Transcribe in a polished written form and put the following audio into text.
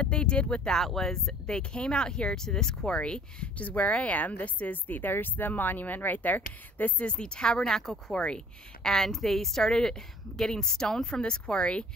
What they did with that was they came out here to this quarry, which is where I am. There's the monument right there. This is the Tabernacle Quarry. And they started getting stone from this quarry.